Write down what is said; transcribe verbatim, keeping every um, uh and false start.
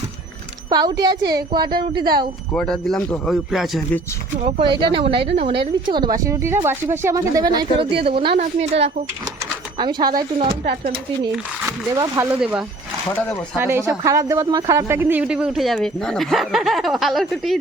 পাউটি আছে, কোয়াটার রুটি দাও। কোয়াটার দিলাম তো, ওই উপরে আছে, দিচ্ছি। ওপরে এটা নেবো না, এটা নেবো না, এটা দিচ্ছ কেন? বাসি রুটিটা বাসি ফাসি আমাকে দেবে না, আমি ফেরত দিয়ে দেবো। না না, তুমি এটা রাখো, আমি সাদা একটু নরম টাটকা রুটি নিই। দেবা ভালো দেবা। কটা দেবো? সাদা? নাহলে এইসব খারাপ দেবা, তোমার খারাপটা কিন্তু ইউটিউবে উঠে যাবে। না না, ভালো। ভালো রুটি।